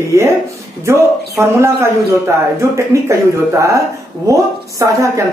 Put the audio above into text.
लिए जो फार्मूला का यूज होता है, जो टेक्निक का यूज होता है, वो साझा के।